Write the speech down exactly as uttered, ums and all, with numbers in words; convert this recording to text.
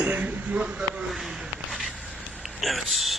Evet.